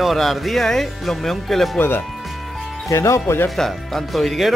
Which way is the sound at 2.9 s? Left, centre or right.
Left.